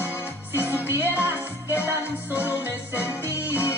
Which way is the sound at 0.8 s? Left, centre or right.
Right.